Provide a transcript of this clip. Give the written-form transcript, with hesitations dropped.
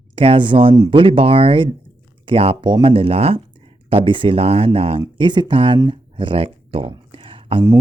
Quezon Boulevard, Quiapo, Manila. Tabi sila ng Isetann Recto. Ang